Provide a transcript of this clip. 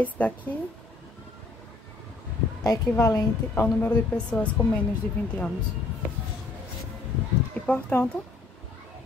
Esse daqui é equivalente ao número de pessoas com menos de 20 anos. E, portanto,